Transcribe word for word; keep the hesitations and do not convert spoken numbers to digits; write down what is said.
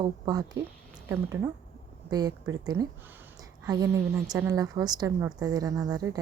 ಉಪ್ಪು ಹಾಕಿ ಟೊಮೆಟೊನ ಬೇಯಕ್ಕೆ ಬಿಡ್ತೀನಿ. ಹಾಗೆ ನೀವು ನನ್ನ ಚಾನಲ್ನ ಫಸ್ಟ್ ಟೈಮ್ ನೋಡ್ತಾ ಇದ್ದೀರ ಅನ್ನೋದಾದರೆ.